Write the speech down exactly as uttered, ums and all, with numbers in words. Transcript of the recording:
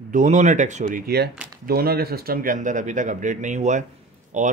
दोनों ने टैक्स चोरी किया है, दोनों के सिस्टम के अंदर अभी तक अपडेट नहीं हुआ है। और।